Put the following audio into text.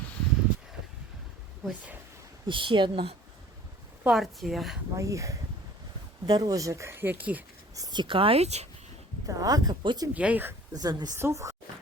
Ось іще одна партія моїх дорожок, які стікають. Так, а потім я їх занесу в.